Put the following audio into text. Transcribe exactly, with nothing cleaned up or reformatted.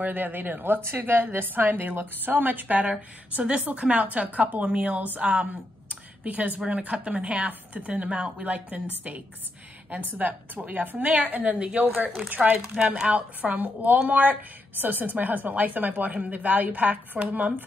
Were there, they didn't look too good. This time they look so much better. So this will come out to a couple of meals um, because we're gonna cut them in half to thin them out. We like thin steaks. And so that's what we got from there. And then the yogurt, we tried them out from Walmart. So since my husband liked them, I bought him the value pack for the month.